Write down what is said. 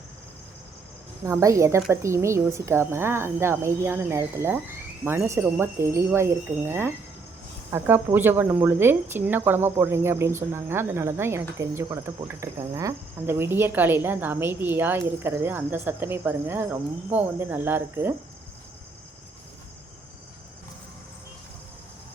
நாம் எதை பற்றியுமே யோசிக்காமல் அந்த அமைதியான நேரத்தில் மனசு ரொம்ப தெளிவாக இருக்குங்க. அக்கா பூஜை பண்ணும் பொழுது சின்ன குளமாக போடுறீங்க அப்படின்னு சொன்னாங்க. அதனால தான் எனக்கு தெரிஞ்ச குளத்தை போட்டுட்ருக்காங்க. அந்த விடியற் காலையில் அந்த அமைதியாக இருக்கிறது, அந்த சத்தமே பாருங்கள், ரொம்ப வந்து நல்லாயிருக்கு.